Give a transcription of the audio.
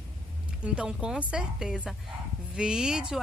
Então, com certeza, vídeo.